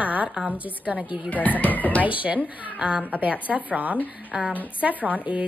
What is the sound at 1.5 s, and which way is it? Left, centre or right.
Speech, left.